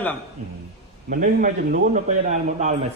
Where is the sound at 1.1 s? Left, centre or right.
Right.